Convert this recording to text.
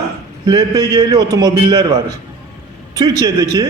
LPG'li otomobiller var. Türkiye'deki